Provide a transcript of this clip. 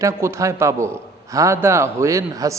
এটা কোথায় পাবো? হাদা হোয়েন।